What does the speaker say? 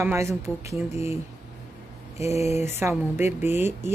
Mais um pouquinho de salmão bebê. E